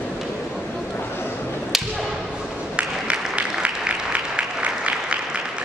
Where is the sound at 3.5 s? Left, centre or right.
Centre.